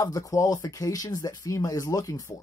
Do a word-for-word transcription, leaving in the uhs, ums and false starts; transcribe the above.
The qualifications that FEMA is looking for.